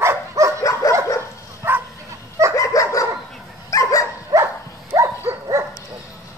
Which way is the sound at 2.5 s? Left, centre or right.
Left.